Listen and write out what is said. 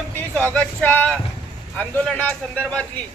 30 ऑगस्टच्या आंदोलनासंदर्भातली.